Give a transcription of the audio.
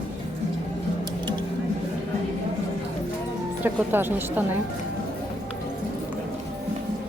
Трикотажні штани.